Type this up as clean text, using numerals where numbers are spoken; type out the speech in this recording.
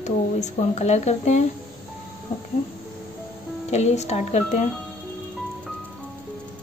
तो इसको हम कलर करते हैं। ओके, चलिए स्टार्ट करते हैं।